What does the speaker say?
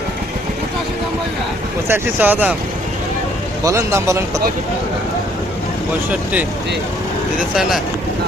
85 চাওয়া দাম। বলেন দাম বলেন কত? 65। দিতে চায় না।